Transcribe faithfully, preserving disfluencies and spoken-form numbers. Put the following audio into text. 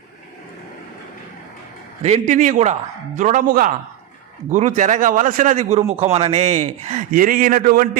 రెంటినీ కూడా దృఢముగా గురు తెరగవలసినది గురుముఖమననే ఎరిగినటువంటి.